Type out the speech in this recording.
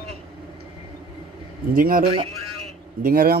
Hindi nga rin.